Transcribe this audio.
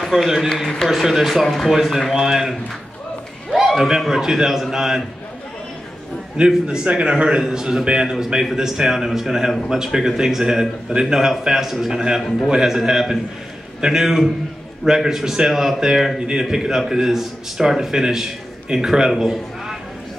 Further ado, you first heard their song Poison and Wine, November of 2009. Knew from the second I heard it this was a band that was made for this town and was going to have much bigger things ahead, but I didn't know how fast it was going to happen. Boy, has it happened. Their new records for sale out there. You need to pick it up because it is start to finish incredible.